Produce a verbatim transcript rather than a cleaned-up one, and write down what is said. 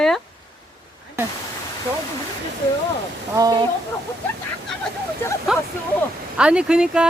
저도 그랬어요. 어. 옆으로 혼자 깎아가지고 혼자 갔다 왔어. 아니 그니까.